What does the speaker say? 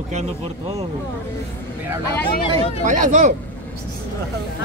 Buscando por todo. ¡Payaso!